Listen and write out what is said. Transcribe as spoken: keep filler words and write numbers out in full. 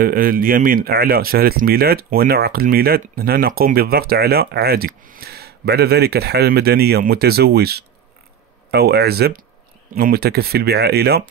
اليمين أعلى شهادة الميلاد ونوع عقد الميلاد، هنا نقوم بالضغط على عادي. بعد ذلك الحالة المدنية متزوج أو أعزب ومتكفل بعائلة.